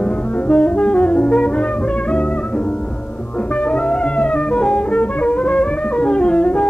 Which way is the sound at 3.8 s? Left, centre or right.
Left.